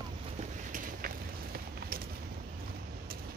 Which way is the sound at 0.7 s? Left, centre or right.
Right.